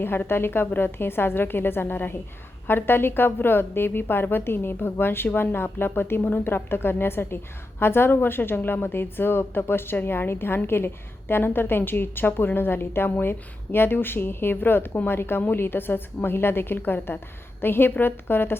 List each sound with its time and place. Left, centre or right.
0.0 s a woman's voice: left